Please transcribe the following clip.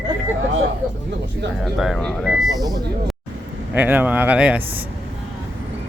Ayan tayo, mga kalayas. Ayan na, mga kalayas.